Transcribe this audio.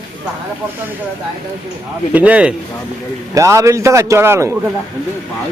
പിന്നെ രാവിലത്തെ കച്ചവടമാണ്.